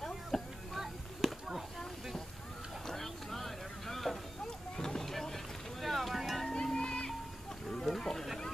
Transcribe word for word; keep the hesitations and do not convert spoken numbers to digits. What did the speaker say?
Here's the walk.